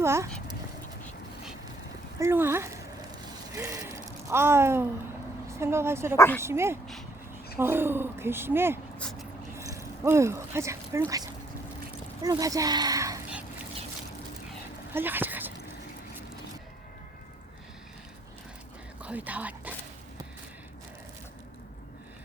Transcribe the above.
와. 얼른 와. 아유, 생각할수록 괘씸해. 아유, 괘씸해. 어휴, 가자. 얼른 가자. 얼른 가자. 얼른 가자, 가자. 거의 다 왔다.